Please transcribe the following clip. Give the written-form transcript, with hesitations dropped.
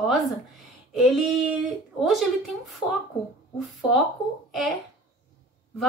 Hoje ele tem um foco. O foco é